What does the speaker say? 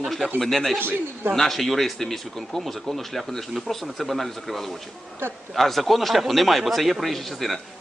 Шляху ми не знайшли. Наші юристи міськвиконкому законного шляху не знайшли. Ми просто на це банально закривали очі. А законного шляху немає, бо це є проїжджа частина.